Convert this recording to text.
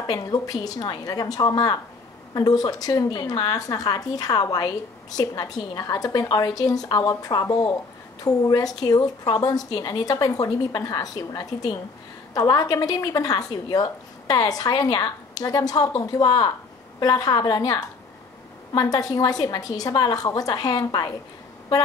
เป็นลูกพีชหน่อย แล้วแกมชอบมาก มันดูสดชื่นดี เป็นมาสนะคะที่ทาไว้ 10 นาทีนะคะ จะเป็น Origins Out of Trouble to Rescue Problem Skin อันนี้จะเป็นคนที่มีปัญหาสิวนะที่จริง แต่ว่าแกไม่ได้มีปัญหาสิวเยอะ แต่ใช้อันเนี้ยแล้วแกมชอบตรงที่ว่าเวลาทาไปแล้วเนี่ย มันจะทิ้งไว้ 10 นาทีใช่ป่ะ แล้วเขาก็จะแห้งไป